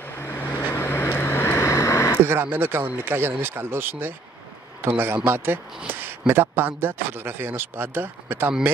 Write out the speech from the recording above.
Γραμμένο κανονικά για να μην σκαλώσουνε, το να γαμάτε. Μετά πάντα, τη φωτογραφία ενός πάντα. Μετά.